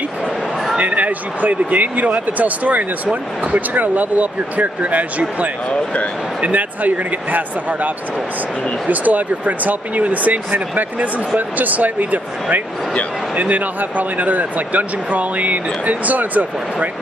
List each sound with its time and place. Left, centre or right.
0.7 s speech: right
6.4 s speech: right